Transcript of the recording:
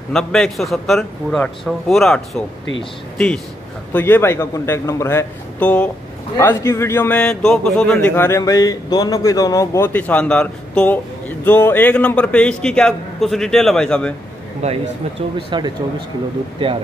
90 170 पूरा 800 पूरा 800 30 30। तो ये भाई का कॉन्टैक्ट नंबर है। तो आज की वीडियो में दो पशुधन दिखा रहे हैं भाई, दोनों के दोनों बहुत ही शानदार। तो जो एक नंबर पे इसकी क्या कुछ डिटेल है भाई साहब? भाई इसमें 24 24.5 किलो दूध तैयार।